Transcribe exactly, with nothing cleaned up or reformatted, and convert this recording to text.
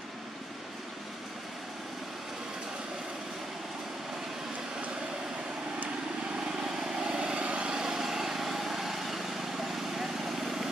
(no speech)